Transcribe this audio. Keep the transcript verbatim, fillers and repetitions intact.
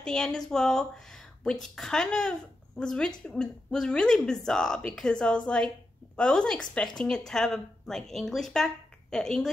The end as well, which kind of was really was really bizarre because I was like, I wasn't expecting it to have a like English back uh, English.